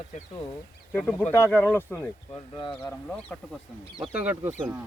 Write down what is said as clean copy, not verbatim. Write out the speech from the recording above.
చెట్టు బుట్టాకారంలో వస్తుంది. ఆకారంలో కట్టుకొస్తుంది. మొత్తం కట్టుకొస్తుంది.